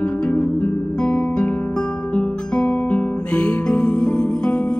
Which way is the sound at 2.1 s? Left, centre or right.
Centre.